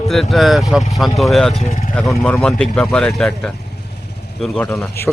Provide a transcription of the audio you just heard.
এটা সব শান্ত হয়ে আছে এখন। মর্মান্তিক ব্যাপার, এটা একটা দুর্ঘটনা।